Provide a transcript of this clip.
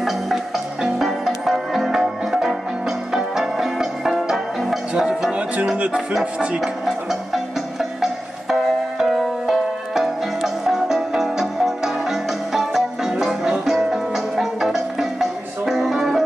Das ist also von 1950. Alles klar.